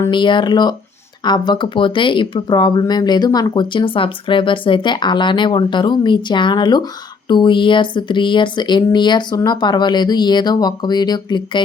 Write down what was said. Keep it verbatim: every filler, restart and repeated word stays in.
One ఇయర్లో అవ్వకపోతే ఇప్పుడు ప్రాబ్లం ఏం లేదు, మనకు వచ్చిన సబ్స్క్రైబర్స్ అయితే అలానే ఉంటారు. మీ channel two years, three years, ఎన్ని ఇయర్స్ ఉన్నా పర్వాలేదు, ఏదో ఒక వీడియో క్లిక్.